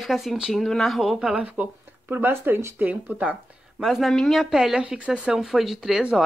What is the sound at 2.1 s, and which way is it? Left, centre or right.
Speech, right.